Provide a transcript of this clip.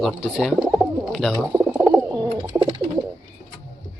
করতেছে, দেখো।